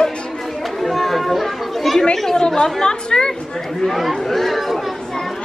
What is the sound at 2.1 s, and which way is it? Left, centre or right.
A woman's voice, centre.